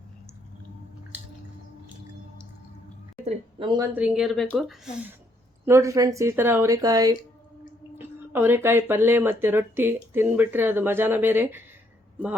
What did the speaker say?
ನಮ್ಗಂತೂ ಹಿಂಗೆ ಇರಬೇಕು. ನೋಡಿರಿ ಫ್ರೆಂಡ್ಸ್, ಈ ಥರ ಅವರೆಕಾಯಿ ಪಲ್ಯ ಮತ್ತು ರೊಟ್ಟಿ ತಿಂದ್ಬಿಟ್ರೆ ಅದು ಮಜಾನ ಬೇರೆ.